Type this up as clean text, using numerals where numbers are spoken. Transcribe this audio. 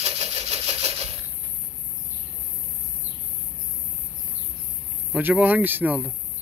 Acaba hangisini aldı?